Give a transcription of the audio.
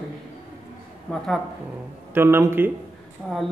মাথাত। তেওঁৰ নাম কি?